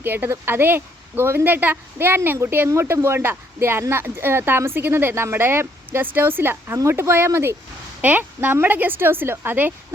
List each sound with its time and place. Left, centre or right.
0.0 s a woman's voice: right
8.0 s a woman's voice: right